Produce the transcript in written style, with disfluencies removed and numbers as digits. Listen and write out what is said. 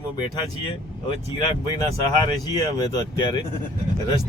બેઠા છીએ. હવે ચિરાગભાઈના સહારે છીએ અમે તો અત્યારે. રસ્તા.